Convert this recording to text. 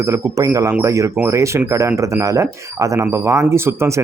இதில் குப்பைங்கள்லாம் கூட இருக்கும். ரேஷன் கடைன்றதுனால அதை நம்ம வாங்கி சுத்தம்.